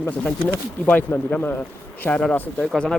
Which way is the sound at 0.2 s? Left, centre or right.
Centre.